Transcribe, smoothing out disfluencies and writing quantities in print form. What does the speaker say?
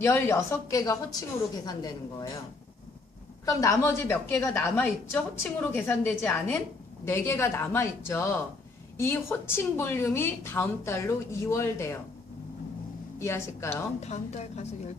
16개가 호칭으로 계산되는 거예요. 그럼 나머지 몇 개가 남아있죠? 호칭으로 계산되지 않은 4개가 남아있죠. 이 호칭 볼륨이 다음 달로 이월돼요. 이해하실까요? 다음 달 가서.